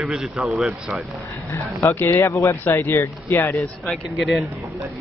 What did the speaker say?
Visit our website. Okay, they have a website here. Yeah, it is. I can get in.